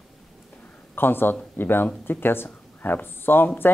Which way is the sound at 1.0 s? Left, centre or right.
Left.